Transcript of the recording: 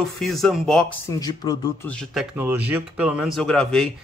Eu fiz unboxing de produtos de tecnologia, que pelo menos eu gravei.